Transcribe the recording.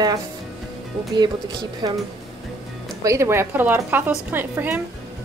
Will be able to keep him. But either way, I put a lot of pothos plant for him.